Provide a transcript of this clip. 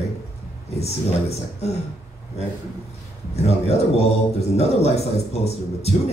Right? And he's sitting like this, like, right? And on the other wall, there's another life-size poster with two